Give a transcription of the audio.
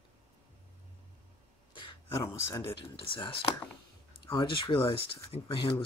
That almost ended in disaster. Oh, I just realized I think my hand was.